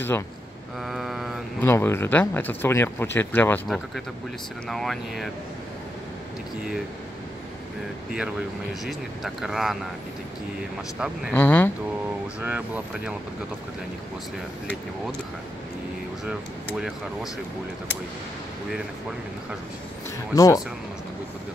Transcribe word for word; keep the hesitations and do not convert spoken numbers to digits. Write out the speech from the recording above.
Сезон? Э, ну, В новый уже, да? Этот турнир, получается, для вас был? Так как это были соревнования такие э, первые в моей жизни, так рано и такие масштабные, Угу. то уже была проделана подготовка для них после летнего отдыха, и уже в более хорошей, более такой уверенной форме нахожусь. Но Но сейчас все равно нужно будет подготовиться.